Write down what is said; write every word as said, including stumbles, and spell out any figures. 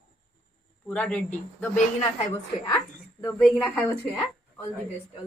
ପୁରା ରେଡି। ଦବେଇକିନା ଖାଇବ ଛୁଆ, ଦବେଇକିନା ଖାଇବ ଛୁଆ। All the best.